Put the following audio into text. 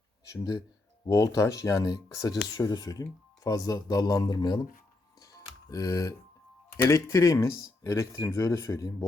Şimdi voltaj, yani kısacası şöyle söyleyeyim. Fazla dallandırmayalım. Elektriğimiz öyle söyleyeyim.